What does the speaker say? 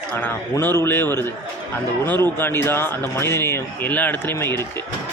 ஆனால் உணர்வுலே வருது. அந்த உணர்வுக்காண்டி தான் அந்த மனிதநேயம் எல்லா இடத்துலையுமே இருக்குது.